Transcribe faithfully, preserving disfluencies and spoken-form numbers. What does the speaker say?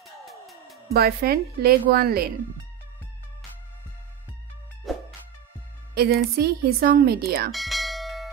Boyfriend Le Guan Lin. Agency Hisong Media.